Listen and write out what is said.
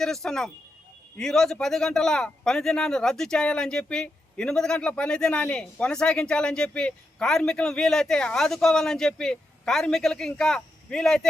హెచ్చరిస్తున్నాం. ఈరోజు 10 గంటల పనిదినాన్ని రద్దు చేయాలని చెప్పి, 8 గంటల పనిదినాన్ని కొనసాగించాలని చెప్పి, కార్మికులను వీలైతే ఆదుకోవాలని చెప్పి, కార్మికులకి ఇంకా వీలైతే.